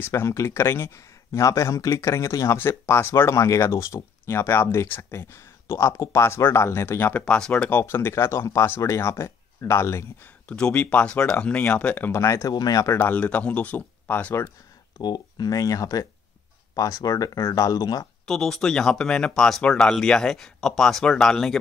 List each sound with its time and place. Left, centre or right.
0.1 s speech: left; by 7.7 s centre
7.7 s speech: left
10.5 s speech: centre
12.1 s speech: left
12.5 s speech: left
12.9 s speech: left
15.0 s speech: left
18.2 s speech: centre